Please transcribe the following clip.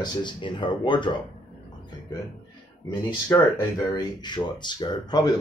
Dresses in her wardrobe. Okay, good. Mini skirt, a very short skirt. Probably the